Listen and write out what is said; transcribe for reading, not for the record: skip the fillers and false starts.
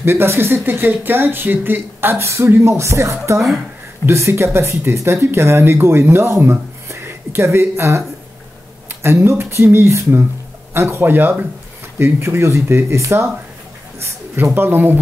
Mais parce que c'était quelqu'un qui était absolument certain de ses capacités. C'est un type qui avait un ego énorme, qui avait un optimisme incroyable et une curiosité. Et ça, j'en parle dans mon